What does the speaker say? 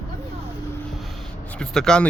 З підстаканник.